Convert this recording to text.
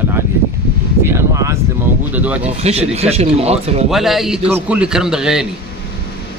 العالية دي. في أنواع عزل موجودة دلوقتي في الشركات خش المقاطرة. ولا اي، كل الكلام ده غالي.